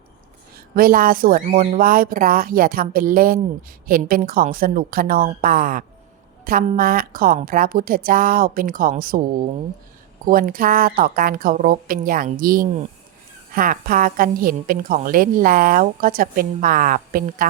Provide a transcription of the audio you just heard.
เวลาสวดมนต์ไหว้พระอย่าทำเป็นเล่น เห็นเป็นของสนุกคะนองปาก ธรรมะของพระพุทธเจ้าเป็นของสูง ควรค่าต่อการเคารพเป็นอย่างยิ่ง หากพากันเห็นเป็นของเล่นแล้วก็จะเป็นบาปเป็นกรรม